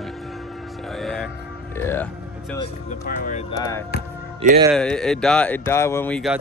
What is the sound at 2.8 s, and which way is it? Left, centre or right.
Speech, left.